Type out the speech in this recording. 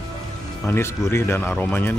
Manis, gurih, dan aromanya.